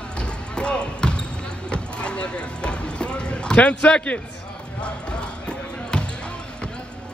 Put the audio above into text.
10 seconds.